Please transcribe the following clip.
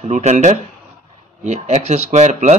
Root under ये x square plus.